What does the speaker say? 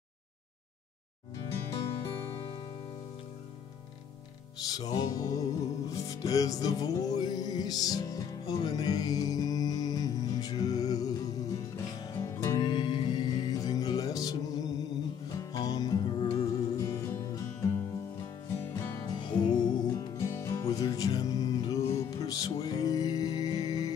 Soft as the voice of an angel, breathing a lesson on her. Hope with her gentle persuasion.